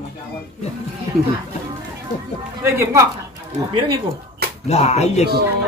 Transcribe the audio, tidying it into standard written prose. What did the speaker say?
Iki ngok. Piring iku. Lah iya iku.